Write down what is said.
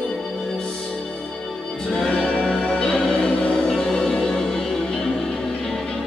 This town.